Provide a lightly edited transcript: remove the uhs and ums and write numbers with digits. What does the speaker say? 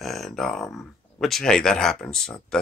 And which, hey, that happens.